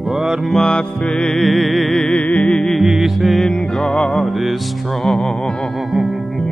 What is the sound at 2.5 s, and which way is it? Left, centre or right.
Music, centre.